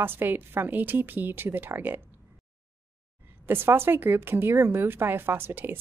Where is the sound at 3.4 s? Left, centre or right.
Right.